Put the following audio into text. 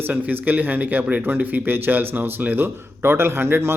And physically handicapped ఎటువంటి fee pay చేయాల్సిన అవసరం లేదు. Total 100 marks.